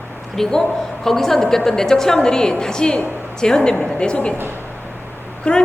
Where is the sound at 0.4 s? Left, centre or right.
Centre.